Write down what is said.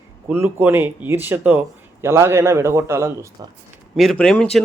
కుళ్ళుకొని ఈర్ష్యతో ఎలాగైనా విడగొట్టాలని చూస్తారు. మీరు ప్రేమించిన.